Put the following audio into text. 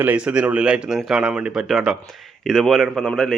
Lace ഇതിനുള്ളിലായിട്ട് നിങ്ങൾക്ക് കാണാൻ വേണ്ടി പറ്റും കേട്ടോ. ഇതുപോലെയാണ് ഇപ്പോൾ നമ്മുടെ.